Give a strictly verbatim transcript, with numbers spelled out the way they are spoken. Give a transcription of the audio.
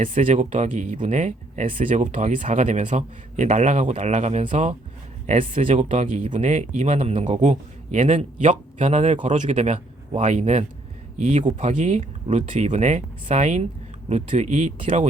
S제곱 더하기 이분의 S제곱 더하기 사가 되면서 얘 날라가고 날라가면서 S제곱 더하기 이분의 이만 남는 거고, 얘는 역 변환을 걸어주게 되면 y는 이 곱하기 루트 이분의 사인 루트 이 티라고.